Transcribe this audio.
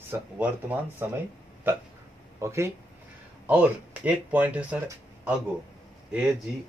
वर्तमान समय तक। ओके, और एक पॉइंट है सर अगो, AGO।